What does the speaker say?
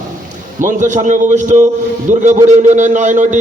মঞ্চের সামনে উপবিষ্ট দুর্গাপুর ইউনিয়নের ৯টি।